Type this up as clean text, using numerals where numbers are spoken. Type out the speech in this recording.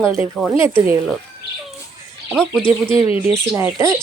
നിങ്ങളുടെ ഫോണിൽ എത്തുകയുള്ളൂ. അപ്പോൾ പുതിയ പുതിയ വീഡിയോസിനായിട്ട്.